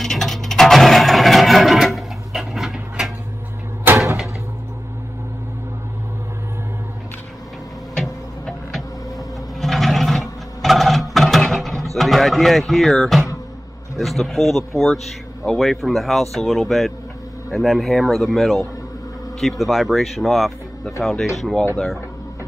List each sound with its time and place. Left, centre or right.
0.0 s a sound: centre
3.9 s door: right
7.9 s a sound: centre
9.6 s sewing machine: centre
13.9 s speech: centre
19.6 s speech: centre